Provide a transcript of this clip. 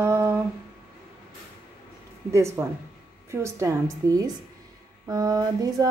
This one, few stamps. These are.